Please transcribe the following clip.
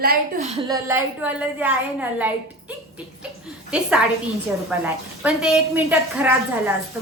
लाईटवालं जे आहे ना, light tick tick tick, ते 350 रुपयाला आहे, पण ते एक मिनिटात खराब झालं असतं.